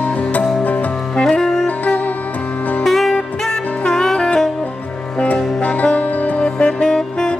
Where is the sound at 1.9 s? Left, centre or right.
Left.